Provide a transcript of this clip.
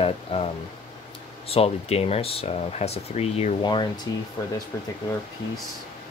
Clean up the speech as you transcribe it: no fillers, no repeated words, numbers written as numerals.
Soligamers has a 3-year warranty for this particular piece.